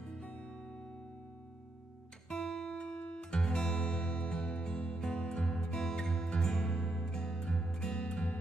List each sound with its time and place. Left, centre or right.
0.0 s music: left
2.2 s music: centre
5.0 s music: centre